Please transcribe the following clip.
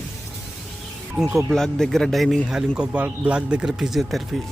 ఇంకో బ్లాక్ దగ్గర dining hall, ఇంకో బ్లాక్ దగ్గర ఫిజియోథెరపీ.